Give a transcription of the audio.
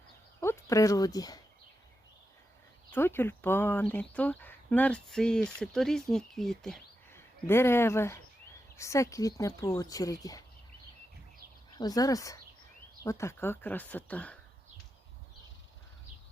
От в природі то тюльпани, то нарциси, то різні квіти, дерева, все квітне по очереді. Ось зараз отака красота.